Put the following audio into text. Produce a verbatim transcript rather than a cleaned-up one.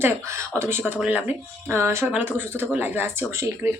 যাই হোক, অত বেশি কথা বলে লাভ নেই। সবাই ভালো থেকো, সুস্থ থেকো। লাইভে আসছি অবশ্যই একটু।